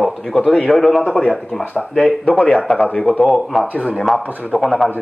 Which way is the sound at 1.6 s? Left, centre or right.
Left.